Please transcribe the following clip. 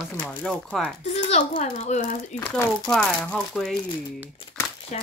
什么肉块？这是肉块吗？我以为它是鱼。肉块，然后鲑鱼。虾。